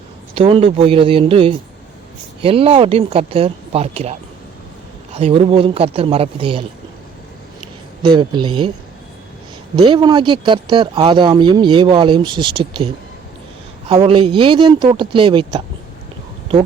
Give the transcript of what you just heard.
தோண்டு போகிறது என்று எல்லாவற்றையும் கர்த்தர் பார்க்கிறார். அதை ஒருபோதும் கர்த்தர் மறப்பதே அல்ல. தேவ பிள்ளையே, தேவனாகிய கர்த்தர் ஆதாமையும் ஏவாளையும் சிருஷ்டித்து அவர்களை ஏதேன் தோட்டத்திலே வைத்தார்.